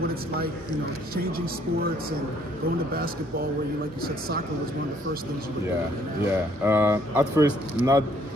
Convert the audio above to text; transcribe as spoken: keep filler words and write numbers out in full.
What it's like, you know, changing sports and going to basketball where you, like you said, soccer was one of the first things you were Yeah, doing. yeah. Uh, at first, not.